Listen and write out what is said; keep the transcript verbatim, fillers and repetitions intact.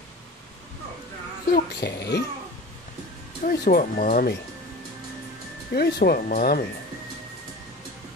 It's okay. You always want mommy. You always want mommy.